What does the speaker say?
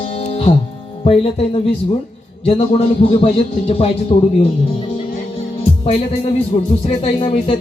हा, पहिल्या ताईंना 20 गुण. ज्यांना कोणाला फुगे पाहिजेत त्यांच्या पायाचे तोडून घेऊन जा. पहिल्या ताईंना 20 गुण, दुसऱ्या ताईंना मिळतात.